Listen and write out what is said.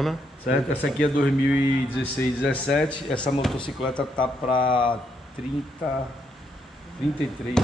Certo? Essa aqui é 2016, 17. Essa motocicleta tá para 30, 33.